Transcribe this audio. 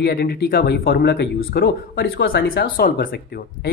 Identity का, वही formula का यूज करो और इसको आसानी से आप सॉल्व कर सकते हो।